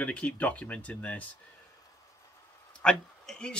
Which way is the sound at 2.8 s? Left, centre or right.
Centre.